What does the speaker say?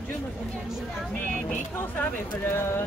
Mi hijo sabe, pero.